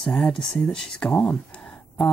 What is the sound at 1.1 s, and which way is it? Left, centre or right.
Speech, left.